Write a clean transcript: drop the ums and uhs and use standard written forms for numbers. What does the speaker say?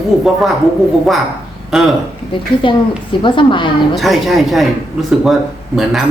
วูบวาบวาบวูบวูบวาบวาบเออ เป็นคือจังสิบ่สำบายนี่ว่า ใช่ใช่ใช่รู้สึกว่าเหมือนน้ำ